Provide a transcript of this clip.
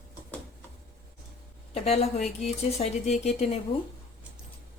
এটা বেলা হয়ে গিয়েছে, সাইডে দিয়ে কেটে নেব।